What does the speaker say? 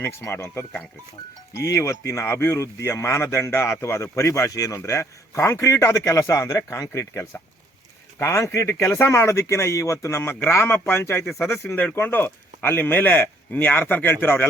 Mix ಮಾಡುವಂಥದ್ದು concrete. ಈ ಇವತ್ತಿನ ಅಭಿವೃದ್ಧಿಯ ಮಾನದಂಡ ಅಥವಾ ಅದರ ಪರಿಭಾಷೆ ಏನು ಅಂದ್ರೆ, ಕಾಂಕ್ರೀಟ್ ಆದ ಕೆಲಸ ಅಂದ್ರೆ ಕಾಂಕ್ರೀಟ್ ಕೆಲಸ. ಕಾಂಕ್ರೀಟ್ ಕೆಲಸ ಮಾಡೋದಕ್ಕಿಂತ ಇವತ್ತು ನಮ್ಮ ಗ್ರಾಮ ಪಂಚಾಯತಿ ಸದಸ್ಯರಿಂದ ಹಿಡ್ಕೊಂಡು ಅಲ್ಲಿ ಮೇಲೆ ಇನ್ನು ಯಾರ ತನಕ ಹೇಳ್ತೀರೋ ಅವರೆಲ್ಲ.